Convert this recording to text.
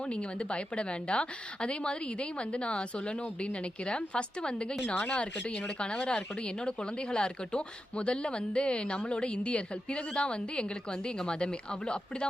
நீங்கள் வந்து பயப்பட வேண்டாம். அதே மாதிரி இதையும் வந்து நான் சொல்லணும் அப்படின்னு நினைக்கிறேன். ஃபர்ஸ்ட் வந்துங்க நானா இருக்கட்டும், என்னோட கணவராக இருக்கட்டும், என்னோட குழந்தைகளா இருக்கட்டும், முதல்ல வந்து நம்மளோட இந்தியர்கள், பிறகுதான் வந்து எங்களுக்கு வந்து எங்கள் மதமே. அவ்வளோ அப்படிதான்.